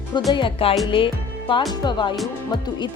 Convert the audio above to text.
ಹೃದಯ ಕಾಯಿಲೆ, ಪಾರ್ಶ್ವವಾಯು ಮತ್ತು ಇತರ.